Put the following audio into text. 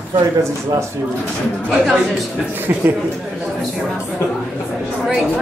Very busy the last few weeks. You got it. Great.